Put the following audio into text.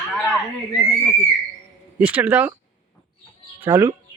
Start দাও, চালু।